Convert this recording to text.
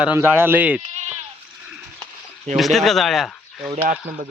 कारण जाळ्या लय आहेत. दिसतेत का जाळ्या? एवढ्या आत.